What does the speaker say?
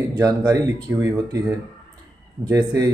जानकारी लिखी हुई होती है, जैसे।